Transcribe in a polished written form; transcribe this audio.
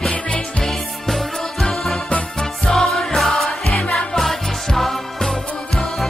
Bir meclis kuruldu. Sonra hemen padişah kovuldu.